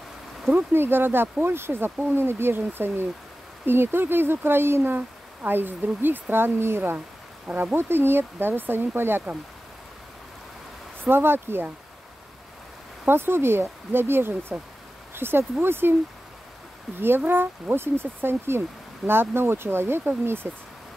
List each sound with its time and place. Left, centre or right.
0.5 s speech: right
4.9 s speech: right
6.3 s speech: right
11.1 s speech: right
13.0 s speech: right
17.3 s speech: right